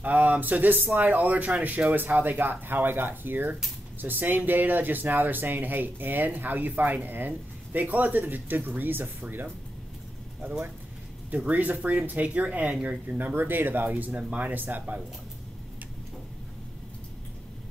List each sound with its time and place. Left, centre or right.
0.0 s speech: right
11.3 s speech: right
13.3 s speech: right